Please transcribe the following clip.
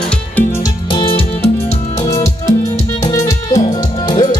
Con.